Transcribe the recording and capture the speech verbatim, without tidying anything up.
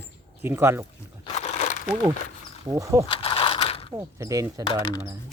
กินก่อนลูกกินก่อน อุ้ยอุ้ยโอ้โห โอ้สะเด็นสะดอนหมดนะ